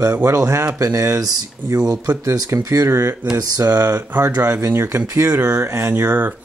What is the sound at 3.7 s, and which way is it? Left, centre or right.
Speech, right.